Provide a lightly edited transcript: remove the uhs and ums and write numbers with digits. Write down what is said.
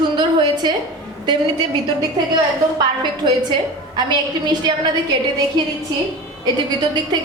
সুন্দর হয়েছে, তেমনিতে ভিতর দিক থেকেও একদম পারফেক্ট হয়েছে। আমি একটি মিষ্টি আপনাদের কেটে দেখিয়ে দিচ্ছি। এটি ভিতর দিক থেকে।